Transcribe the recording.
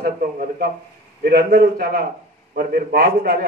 వారసత్వం కనుక మీరందరూ చాలా మరి మీరు బాగుండాలి.